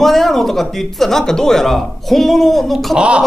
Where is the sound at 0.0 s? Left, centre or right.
Centre.